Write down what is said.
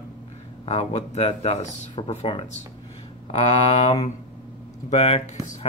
what that does for performance. Back.